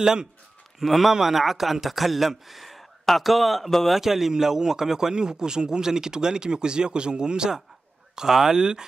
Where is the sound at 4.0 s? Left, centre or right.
Centre.